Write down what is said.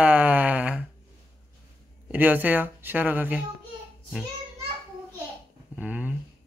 이리 오세요. 쉬하러 가게. 여기 쉬나 보게.